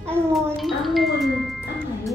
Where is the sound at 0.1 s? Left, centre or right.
Centre.